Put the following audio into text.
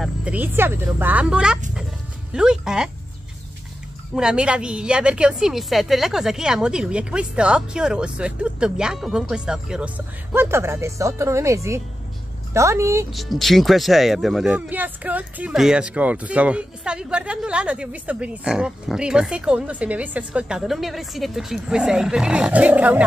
Patrizia, vedono bambola. Allora, lui è una meraviglia perché è un simil setter. La cosa che amo di lui è questo occhio rosso, è tutto bianco con quest'occhio rosso. Quanto avrà adesso? 8-9 mesi? Tony? 5-6 abbiamo detto. Non mi ascolti mai. Ti ascolto, stavi guardando Lana, ti ho visto benissimo. Okay. Primo, secondo, se mi avessi ascoltato non mi avresti detto 5-6, perché lui è circa un